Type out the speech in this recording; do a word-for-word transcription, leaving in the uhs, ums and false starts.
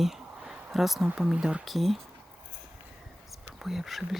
Rosną pomidorki. Spróbuję przybliżyć.